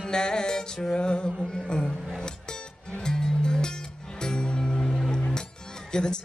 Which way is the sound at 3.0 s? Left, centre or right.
Left.